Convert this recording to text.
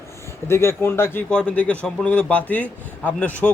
এদিকে কোনটা কি করবেন, এদিকে সম্পূর্ণ কিন্তু বাতি আপনার শো।